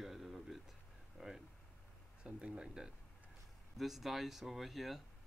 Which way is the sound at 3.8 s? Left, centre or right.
Centre.